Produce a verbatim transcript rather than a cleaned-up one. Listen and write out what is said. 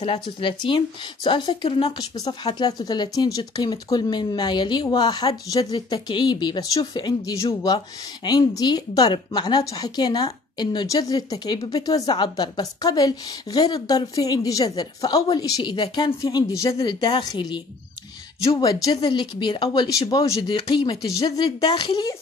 ثلاثة وثلاثين. سؤال فكر وناقش بصفحة ثلاثة وثلاثين، جد قيمة كل مما يلي. واحد، جذر التكعيبي، بس شوف عندي جوا عندي ضرب، معناته حكينا إنه جذر التكعيبي بتوزع على الضرب، بس قبل غير الضرب في عندي جذر. فأول إشي إذا كان في عندي جذر داخلي جوا الجذر الكبير، أول إشي بوجد قيمة الجذر الداخلي.